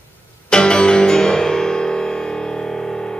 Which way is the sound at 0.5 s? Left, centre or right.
Left.